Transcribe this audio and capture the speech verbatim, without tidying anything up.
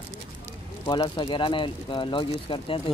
Callers वगैरह में लोग यूज़ करते हैं तो।